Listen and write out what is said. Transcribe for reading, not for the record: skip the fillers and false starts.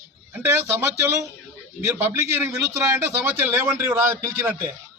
అంటే సమస్యలు మీరు పబ్లిక్ హియరింగ్ పిలుస్తున్నారంటే సమస్యలు లేవంటే పిలిచినట్టే.